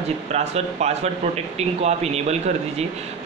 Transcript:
Password protecting को आप enable कर दीजिए।